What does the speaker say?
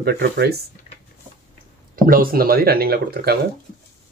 Better price. Blouse இந்த மாதிரி ரன்னிங்கில் கொடுத்துருக்காங்க.